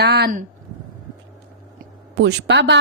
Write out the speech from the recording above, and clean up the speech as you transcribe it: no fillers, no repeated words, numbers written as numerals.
Pushpa.